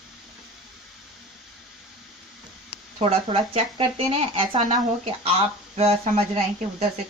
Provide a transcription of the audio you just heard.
थोड़ा थोड़ा चेक करते रहें, ऐसा ना हो कि आप समझ रहे हैं कि उधर से।